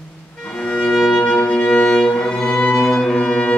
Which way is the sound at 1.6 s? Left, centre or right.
Centre.